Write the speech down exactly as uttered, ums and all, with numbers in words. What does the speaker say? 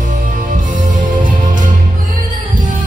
(no speech)